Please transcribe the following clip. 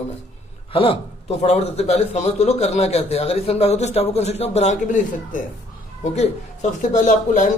है ना। तो फटाफट सबसे पहले समझ तो लो करना कैसे है। अगर इस समझ तो step of construction आप बना के भी लिख सकते हैं। ओके, सबसे पहले आपको लाइन।